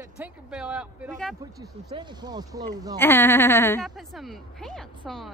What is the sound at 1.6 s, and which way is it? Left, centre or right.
Speech, centre.